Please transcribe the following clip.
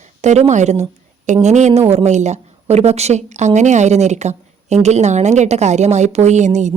തരുമായിരുന്നു. എങ്ങനെയെന്ന് ഓർമ്മയില്ല. ഒരുപക്ഷെ അങ്ങനെ ആയിരുന്നിരിക്കാം. എങ്കിൽ നാണം കെട്ട കാര്യമായിപ്പോയി എന്ന്.